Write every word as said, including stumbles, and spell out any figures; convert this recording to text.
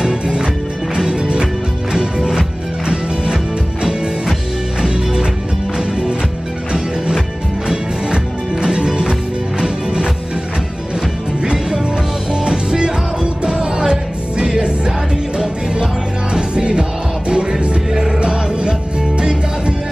Viikonlopuksi autoa etsiessäni otin lainaksi naapurin Sierran. Pikatie.